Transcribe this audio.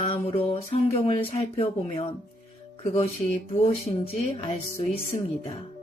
마음으로 성경을 살펴보면 그것이 무엇인지 알 수 있습니다.